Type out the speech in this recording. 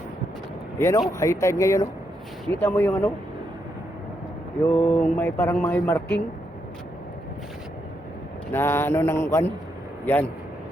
Ayan oh, high tide ngayon oh. Kita mo yung ano? Yung may parang may marking na ano ng kan. Yan.